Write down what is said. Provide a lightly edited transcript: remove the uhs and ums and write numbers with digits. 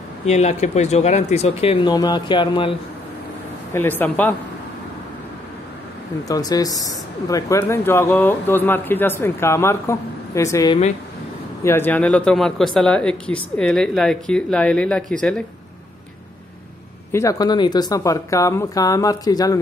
Y en la que pues yo garantizo que no me va a quedar mal el estampado. Entonces recuerden, yo hago dos marquillas en cada marco, SM, y allá en el otro marco está la XL, la X, la L y la XL. Y ya cuando necesito estampar cada marquilla, lo